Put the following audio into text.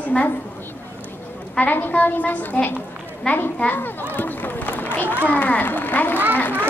します。原に代わりまして成田、ピッチャー成田。